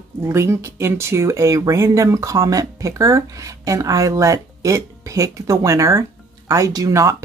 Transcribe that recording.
Link into a random comment picker and I let it pick the winner. I do not